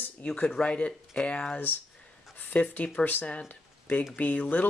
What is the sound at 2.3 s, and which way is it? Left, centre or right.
Speech, left.